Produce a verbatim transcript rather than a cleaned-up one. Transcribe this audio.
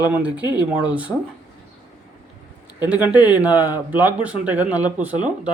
మందికి ఈ మోడల్స్. ఎందుకంటే నా బ్లాక్ బీడ్స్ ఉంటాయి కదా, నల్ల పూసలు.